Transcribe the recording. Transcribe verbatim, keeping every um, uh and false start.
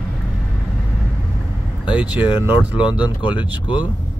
Aici e North London College School.